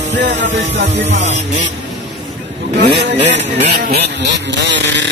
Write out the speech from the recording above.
Sierra Vista Tima.